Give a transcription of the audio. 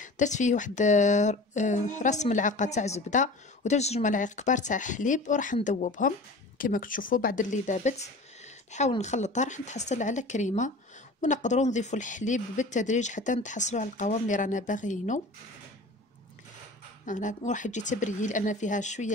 درت فيه واحد راس ملعقة تاع زبدة ودرت زوج ملاعق كبار تاع حليب وراح نذوبهم كما تشوفوا. بعد اللي ذابت نحاول نخلطها، راح نتحصل على كريمة، ونقدروا نضيفوا الحليب بالتدريج حتى نتحصلوا على القوام اللي رانا باغيينه. أنا وراح تجي تبريي لأن فيها شوية.